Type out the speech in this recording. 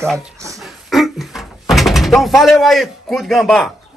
Então valeu aí, cu de gambá.